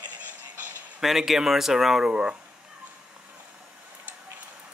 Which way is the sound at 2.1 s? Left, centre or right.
Centre.